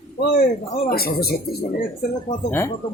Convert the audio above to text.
হ্যাঁ?